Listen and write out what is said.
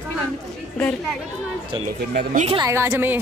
घर। चलो फिर मैं तो ये खिलाएगा आज हमें।